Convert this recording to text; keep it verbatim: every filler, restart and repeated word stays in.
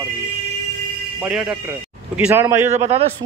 भैया, बढ़िया ट्रैक्टर है। तो किसान भाइयों से बता दे।